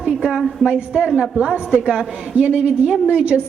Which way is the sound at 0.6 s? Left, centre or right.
Centre.